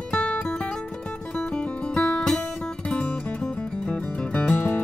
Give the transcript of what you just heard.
(no speech)